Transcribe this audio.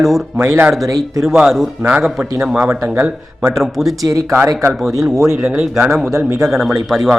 மயிலாடுதுறை, திருவாரூர், நாகப்பட்டினம் மாவட்டங்கள் மற்றும் புதுச்சேரி, காரைக்கால் பகுதியில் ஓரிரு இடங்களில் கன முதல் மிக கனமழை பதிவாக.